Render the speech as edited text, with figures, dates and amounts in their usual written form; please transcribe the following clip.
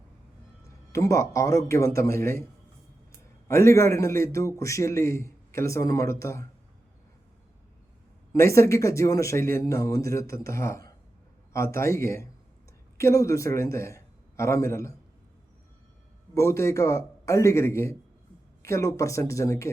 ತುಂಬ ಆರೋಗ್ಯವಂತ ಮಹಿಳೆ. ಹಳ್ಳಿಗಾಡಿನಲ್ಲಿ ಇದ್ದು ಕೃಷಿಯಲ್ಲಿ ಕೆಲಸವನ್ನು ಮಾಡುತ್ತಾ ನೈಸರ್ಗಿಕ ಜೀವನ ಶೈಲಿಯನ್ನು ಹೊಂದಿರತಂತಹ ಆ ತಾಯಿಗೆ ಕೆಲವು ದಿವಸಗಳ ಹಿಂದೆ ಆರಾಮಿರಲ್ಲ. ಬಹುತೇಕ ಹಳ್ಳಿಗರಿಗೆ ಕೆಲವು ಪರ್ಸೆಂಟ್ ಜನಕ್ಕೆ.